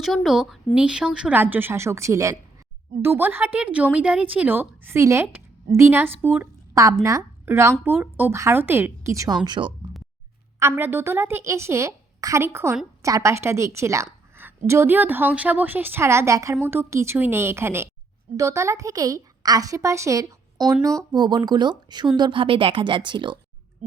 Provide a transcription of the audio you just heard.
প্রচণ্ড নৃশংস রাজ্য শাসক ছিলেন। দুবলহাটির জমিদারি ছিল সিলেট, দিনাজপুর, পাবনা, রংপুর ও ভারতের কিছু অংশ। আমরা দোতলাতে এসে খানিকক্ষণ চারপাশটা দেখছিলাম, যদিও ধ্বংসাবশেষ ছাড়া দেখার মতো কিছুই নেই এখানে। দোতলা থেকেই আশেপাশের অন্য ভবনগুলো সুন্দরভাবে দেখা যাচ্ছিল।